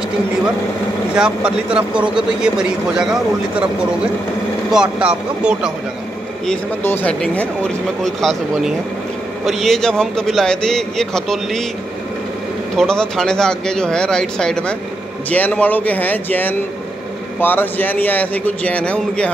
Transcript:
Liver, इसे आप परली तरफ करोगे तो ये बारीक हो जाएगा और उल्ली तरफ करोगे तो आटा आपका मोटा हो जाएगा। ये इसमें दो सेटिंग है और इसमें कोई ख़ास वो नहीं है। और ये जब हम कभी लाए थे, ये खतौली थोड़ा सा थाने से आगे जो है राइट साइड में जैन वालों के हैं, जैन पारस जैन या ऐसे कुछ जैन है, उनके यहाँ।